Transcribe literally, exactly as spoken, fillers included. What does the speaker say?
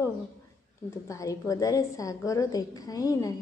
କିନ୍ତୁ ବାରିପଦାରେ ଶାଗର ଦେଖା ହିଁ ନାହିଁ।